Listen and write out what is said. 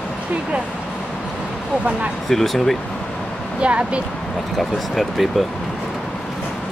3 grams overnight. Still losing weight? Yeah, a bit. Take out first, the paper.